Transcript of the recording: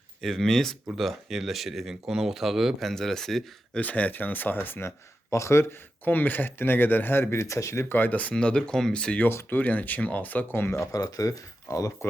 Evimiz burada yerləşir, evin qonaq otağı, pəncərəsi öz həyətyanı sahəsinə baxır. Kombi xəttinə qədər hər biri çəkilib qaydasındadır. Kombisi yoxdur. Yəni kim alsa kombi aparatı alıb.